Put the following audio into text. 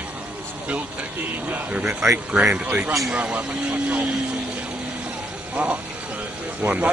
They're about 8 grand each. One day.